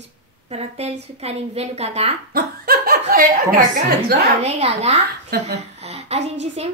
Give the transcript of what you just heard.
Para até eles ficarem velho gagá. É, Como assim? gagá já? Velho gagá. A gente sempre.